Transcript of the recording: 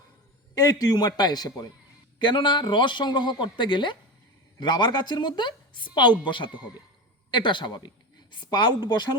এই টিউমারটা এসে পড়ে। কেননা রস সংগ্রহ করতে গেলে রাবার গাছের মধ্যে স্পাউট বসাতে হবে, এটা স্বাভাবিক। স্পাউট বসানো।